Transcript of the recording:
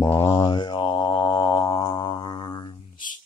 My arms.